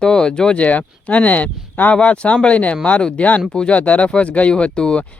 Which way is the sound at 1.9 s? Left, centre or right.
Left.